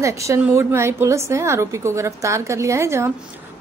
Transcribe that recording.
Action mode में आई police ने आरोपी को गिरफ्तार कर लिया है, जहां।